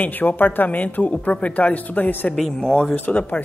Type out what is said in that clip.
Gente, o apartamento, o proprietário estuda receber imóveis, toda